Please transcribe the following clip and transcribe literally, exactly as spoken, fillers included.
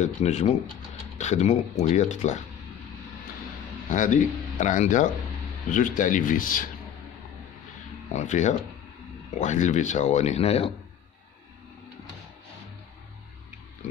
تنجموا تخدموا وهي تطلع. هذه راه عندها زوج تاع les vis، راه فيها واحد ال vis ها هو هنايا.